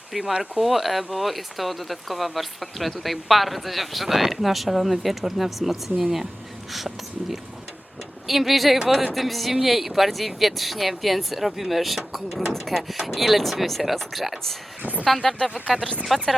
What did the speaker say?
Primarku, bo jest to dodatkowa warstwa, która tutaj bardzo się przydaje. Na szalony wieczór, na wzmocnienie shot imbirku. Im bliżej wody, tym zimniej i bardziej wietrznie, więc robimy szybką rundkę i lecimy się rozgrzać. Standardowy kadr spacerowy.